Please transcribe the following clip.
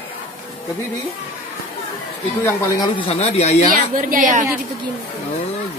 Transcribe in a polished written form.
Tapi itu yang paling halus di sana diayak. Iya, baru diayak jadi begini. Oh.